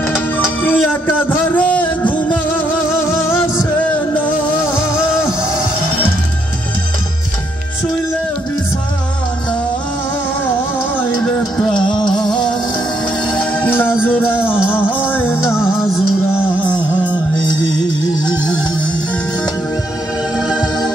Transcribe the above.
একা ঘরে ঘুমাসে না, শুইলে বিছানায় রে প্রাণ না জোড়ায় না জোড়ায় রে।